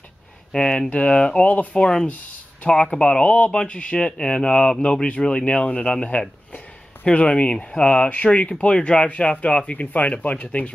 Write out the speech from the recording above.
And all the forums talk about a whole bunch of shit, and nobody's really nailing it on the head. Here's what I mean. Sure, you can pull your drive shaft off. You can find a bunch of things.